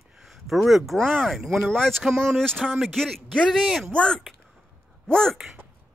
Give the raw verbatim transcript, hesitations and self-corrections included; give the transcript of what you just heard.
For real, grind. When the lights come on, it's time to get it. Get it in. Work. Work.